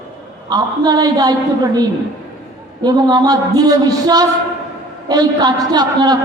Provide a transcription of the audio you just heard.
আপনারাই দায়িত্বটা নিন এবং আমার দৃঢ় বিশ্বাস এই কাজটা আপনারা।